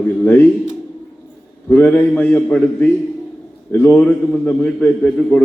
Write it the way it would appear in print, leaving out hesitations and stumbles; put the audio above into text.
இல்லை, பிறரை மையப்படுத்தி எல்லோருக்கும் இந்த மீட்பை பெற்றுக்.